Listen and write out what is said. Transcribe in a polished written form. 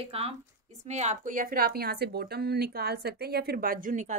काम इसमें आपको, या फिर आप यहाँ से बॉटम निकाल सकते हैं या फिर बाजू निकाल।